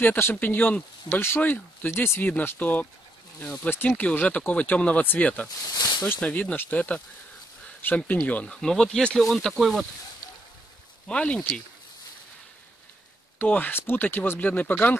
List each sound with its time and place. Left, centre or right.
0.0 s speech: left
8.5 s speech: centre
11.1 s speech: centre
13.4 s speech: left